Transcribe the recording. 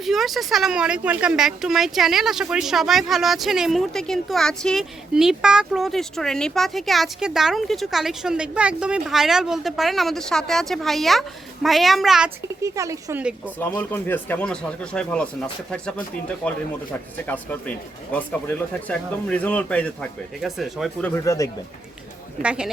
Viewers, আসসালামু আলাইকুম, welcome back to my channel. আশা করি সবাই ভালো আছেন। এই মুহূর্তে কিন্তু আছি নিপা ক্লথ স্টোরে। নিপা থেকে আজকে দারুণ কিছু কালেকশন দেখবো, একদমই ভাইরাল বলতে পারেন। আমাদের সাথে আছে ভাইয়া। ভাইয়া, আমরা আজকে কি কালেকশন দেখবো? আসসালামু আলাইকুম ভিউয়ার্স, কেমন আছেন? আশা করি সবাই ভালো আছেন। আজকে থাকছে আপনার তিনটা কোয়ালিটির মধ্যে থাকছে কাজ করা প্রিন্ট গস কাপড়, এগুলো থাকছে একদম রিজনেবল প্রাইসে থাকবে, ঠিক আছে? সবাই পুরো ভিডিওটা দেখবেন। দেখেন।